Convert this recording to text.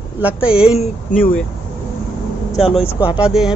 लगता है यही न्यू है। चलो इसको हटा दे।